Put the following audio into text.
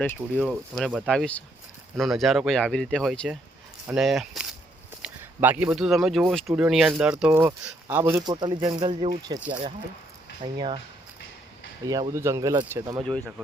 Studio તમને બતાવીશ. એનો નજારો કોઈ આવી રીતે હોય છે. અને બાકી બધું તમે જુઓ સ્ટુડિયોની અંદર તો આ બધું ટોટલી જંગલ જેવું જ છે અત્યારે હાલ. અહીંયા બધું જંગલ જ છે, તમે જોઈ શકો.